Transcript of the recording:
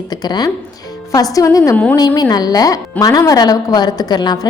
சேர்த்துக்கிறேன். ஃபஸ்ட்டு வந்து இந்த மூணையுமே நல்ல மணம் வர அளவுக்கு வறுத்துக்கலாம்.